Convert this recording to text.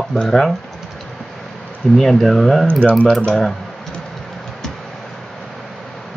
Barang. Ini adalah gambar barang.